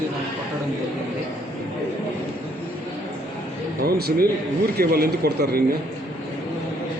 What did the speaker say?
నన్ను కొట్టడం జరిగింది. అవును సునీల్, ఊరికే వాళ్ళు ఎందుకు కొడతారు నిన్ను?